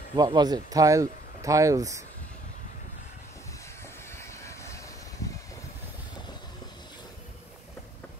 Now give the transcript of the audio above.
What was it? Tiles.